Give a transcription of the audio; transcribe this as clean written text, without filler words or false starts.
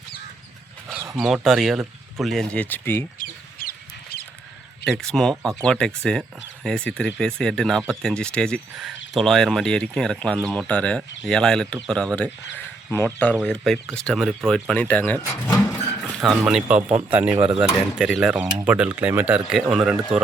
Motor 7.5 HP, Texmo அக்வாடெக்ஸு, AC 3 phase, head 45 stage, 900 அடி வரைக்கும் இறக்கலாம் அந்த motor. 7000 litre per hour. Motor wire pipe customer provide பண்ணிட்டாங்க. On பண்ணி பார்ப்போம், தண்ணி வருதா இல்லையான்னு தெரியல. ரொம்ப டல் கிளைமேட்டாக இருக்குது. ஒன்று ரெண்டு தூரம்.